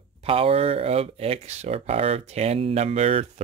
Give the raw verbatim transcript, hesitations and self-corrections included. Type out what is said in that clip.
Power of X or Power of ten number three.